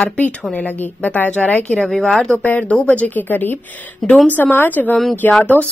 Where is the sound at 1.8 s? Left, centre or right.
Centre.